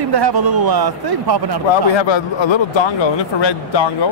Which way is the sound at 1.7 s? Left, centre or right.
Left.